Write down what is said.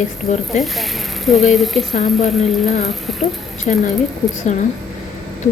Taste ಬರುತ್ತೆ. ಇವಾಗ ಇದಕ್ಕೆ ಸಾಂಬಾರನ್ನೆಲ್ಲ ಹಾಕ್ಬಿಟ್ಟು ಚೆನ್ನಾಗಿ ಕುದಿಸೋಣ.